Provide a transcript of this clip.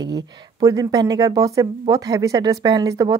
पूरे दिन पहनने के बाद बहुत हैवी सा ड्रेस पहन लीजिए तो बहुत।